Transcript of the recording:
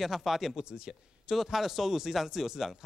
它发电不值钱，就说它的收入实际上是自由市场，它。